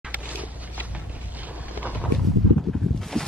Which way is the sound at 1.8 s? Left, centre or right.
Right.